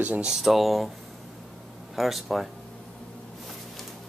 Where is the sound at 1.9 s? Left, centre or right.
Centre.